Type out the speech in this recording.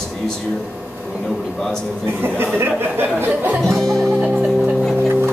Easier when nobody buys anything to get out of it.